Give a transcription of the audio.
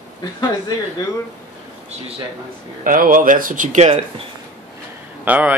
My cigarette, dude. She just ate my cigarette. Oh, well, that's what you get. All right.